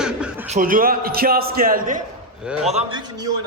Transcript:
Çocuğa iki as geldi. Adam diyor ki niye oynadın?